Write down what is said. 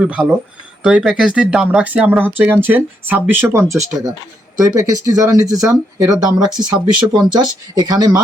ভালো। তো এই প্যাকেজটির দাম রাখছি আমরা হচ্ছে গানছেন 2650 টাকা। তো এই প্যাকেজটি যারা নিতে চান, এটার দাম রাখছি 2650। এখানে।